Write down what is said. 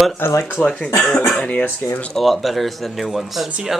But I like collecting old NES games a lot better than new ones. See, I